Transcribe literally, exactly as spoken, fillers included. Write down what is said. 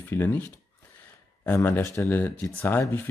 Viele nicht. Ähm, an der Stelle die Zahl, wie